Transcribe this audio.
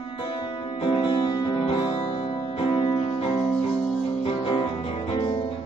(no speech)